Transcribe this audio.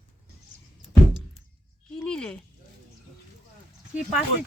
কি নিলে? কি পাশে?